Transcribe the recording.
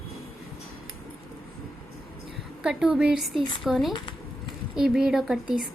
ఒక 2 బీడ్స్ తీసుకొని ఈ బీడ్ ఒకటి.